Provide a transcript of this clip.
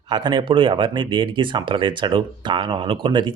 అతను ఎప్పుడు ఎవరిని దేనికి సంప్రదించడు. తాను అనుకున్నది.